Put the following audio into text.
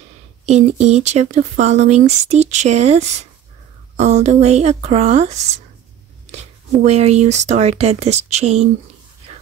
In each of the following stitches all the way across where you started this chain.